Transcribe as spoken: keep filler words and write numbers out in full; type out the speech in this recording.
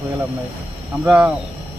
হয়ে লাভ নাই। আমরা।